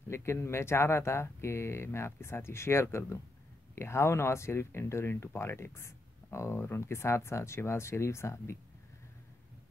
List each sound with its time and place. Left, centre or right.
0.1 s speech: left